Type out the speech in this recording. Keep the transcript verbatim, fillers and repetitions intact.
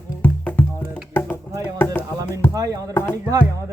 আমাদের বিপ্লব ভাই, আমাদের আলামিন ভাই, আমাদের মানিক ভাই, আমাদের।